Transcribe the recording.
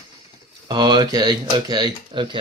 Oh, okay.